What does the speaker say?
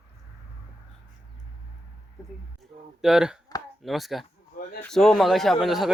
तर नमस्कार. सो मगाशी आपण जसं.